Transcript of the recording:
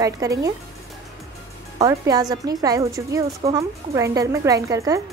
Add करेंगे। और प्याज अपनी फ्राई हो चुकी है, उसको हम ग्राइंडर में ग्राइंड कर कर।